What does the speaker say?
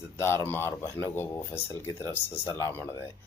दार मार बहनों को वो फैसल की तरफ से सलाम दे।